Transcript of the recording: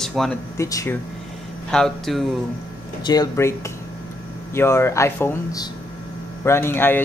Just want to teach you how to jailbreak your iPhones running iOS.